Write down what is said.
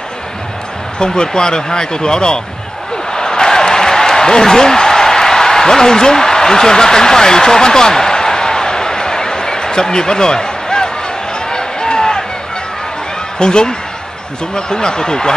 Không vượt qua được hai cầu thủ áo đỏ. Đỗ Hùng Dũng, vẫn là Hùng Dũng, đường chuyền ra cánh phải cho Văn Toàn. Chậm nhịp mất rồi. Hùng Dũng cũng là cầu thủ của.